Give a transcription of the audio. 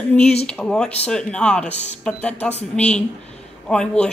Music, I like certain artists, but that doesn't mean I worship.